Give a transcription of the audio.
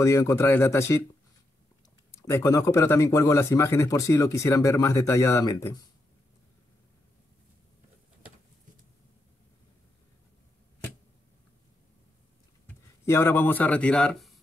Podido encontrar el datasheet. Desconozco, pero también cuelgo las imágenes por si lo quisieran ver más detalladamente. Y ahora vamos a retirar.